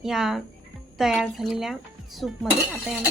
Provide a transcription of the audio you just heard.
या तयार झालेल्या सूपमध्ये. आता यामध्ये.